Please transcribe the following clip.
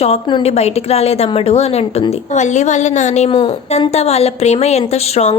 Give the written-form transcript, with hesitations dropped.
Shock నుండి బయటికి రాలేదమ్మడు అని అంటుంది. వల్లి వాళ్ళ నానేమో అంతా వాళ్ళ ప్రేమ ఎంత స్ట్రాంగ్.